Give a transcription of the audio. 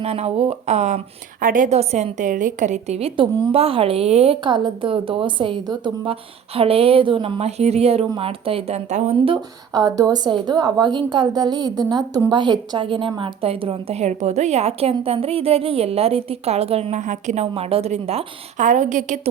ನಾವು ಅಡೆ ದೋಸೆ ಅಂತೇಳಿ ಕರಿತೀವಿ. ತುಂಬ ಹಳೇ ಕಾಲದ್ದು ದೋಸೆ ಇದು, ತುಂಬ ಹಳೇದು, ನಮ್ಮ ಹಿರಿಯರು ಮಾಡ್ತಾ ಇದ್ದಂಥ ಒಂದು ದೋಸೆ ಇದು. ಅವಾಗಿನ ಕಾಲದಲ್ಲಿ ಇದನ್ನು ತುಂಬ ಹೆಚ್ಚಾಗಿಯೇ ಮಾಡ್ತಾಯಿದ್ರು ಅಂತ ಹೇಳ್ಬೋದು. ಯಾಕೆ ಅಂತಂದರೆ ಇದರಲ್ಲಿ ಎಲ್ಲ ರೀತಿ ಕಾಳುಗಳನ್ನ ಹಾಕಿ ನಾವು ಮಾಡೋದ್ರಿಂದ ಆರೋಗ್ಯಕ್ಕೆ.